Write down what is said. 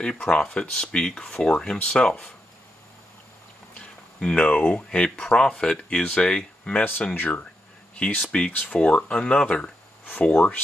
A prophet speak for himself? No, a prophet is a messenger. He speaks for another, for